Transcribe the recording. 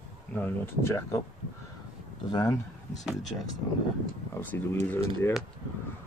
Now I'm going to jack up the van. You see the jacks down there. Obviously the wheels are in the air.